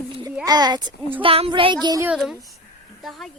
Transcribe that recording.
Evet, ben buraya geliyordum. Daha.